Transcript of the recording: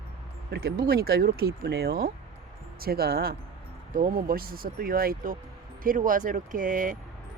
이렇게 묵으니까 이렇게 이쁘네요. 제가 너무 멋있어서 또 이 아이 또 데리고 와서 이렇게.